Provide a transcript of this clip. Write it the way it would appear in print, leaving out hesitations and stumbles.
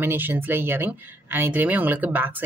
காம்பினேஷன்ஸில் earring. And இதுலேயுமே உங்களுக்கு back.